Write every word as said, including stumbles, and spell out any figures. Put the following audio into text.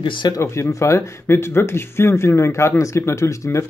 Set auf jeden Fall, mit wirklich vielen, vielen neuen Karten. Es gibt natürlich die Nef